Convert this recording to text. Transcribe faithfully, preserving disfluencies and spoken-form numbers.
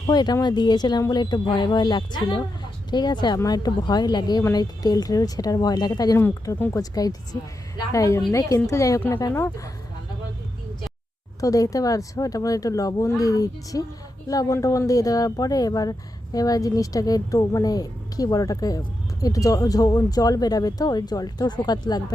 ও এটা আমার দিয়েছিলাম বলে একটু ভয় ভয় লাগছিলো, ঠিক আছে। আমার একটু ভয় লাগে, মানে তেল টেল ছেটার ভয় লাগে, তাই জন্য মুখটা এরকম কোচকাই দিচ্ছি, তাই জন্যে। কিন্তু যাই হোক না কেন, তো দেখতে পারছো এটা আমার একটু লবণ দিয়ে দিচ্ছি। লবণ টবণ দিয়ে দেওয়ার পরে এবার এবার জিনিসটাকে একটু মানে কী বলো ওটাকে, একটু জল বেরাবে তো ওই জলটাও শুকাতে লাগবে।